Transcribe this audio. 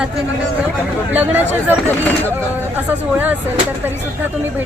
निमित्त लग्नाचे जर घरी असा सोहळा असेल तर तरीसुद्धा तुम्ही भेट.